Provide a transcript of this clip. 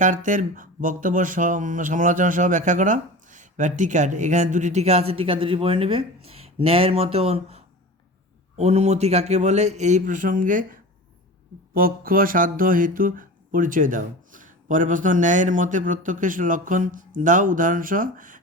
দেকার্তের বক্তব্য সমালোচনা সহ ব্যাখ্যা করা। এবার টিকা, এখানে দুটি টিকা আছে, টিকা দুটি পড়ে নেবে। ন্যায়ের মতে অনুমতি কাকে বলে, এই প্রসঙ্গে পক্ষ, সাধ্য, হেতু পরিচয় দাও। পরের প্রশ্ন, ন্যায়ের মতে প্রত্যক্ষের লক্ষণ দাও উদাহরণসহ।